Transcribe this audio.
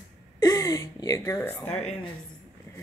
Your girl. Starting is.